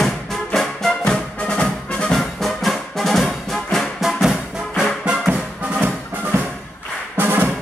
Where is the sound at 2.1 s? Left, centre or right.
Centre.